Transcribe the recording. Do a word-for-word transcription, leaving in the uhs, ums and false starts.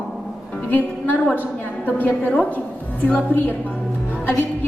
Від народження до п'яти років ціла прірва, а від